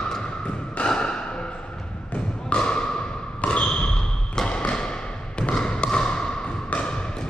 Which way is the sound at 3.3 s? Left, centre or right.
Left.